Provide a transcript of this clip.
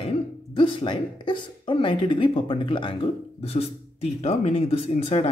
This line is a 90-degree perpendicular angle. This is theta, meaning this inside